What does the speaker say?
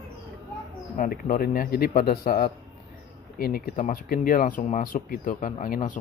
Nah, dikendorin ya. Jadi pada saat ini kita masukin dia langsung masuk gitu kan, angin langsung.